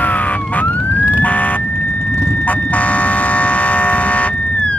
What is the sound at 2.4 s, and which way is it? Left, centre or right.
Vehicle, left.